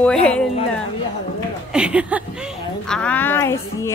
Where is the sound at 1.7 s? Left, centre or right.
Centre.